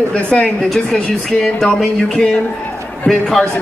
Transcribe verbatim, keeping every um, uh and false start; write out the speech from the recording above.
The saying that just because you skin don't mean you can. Ben Carson.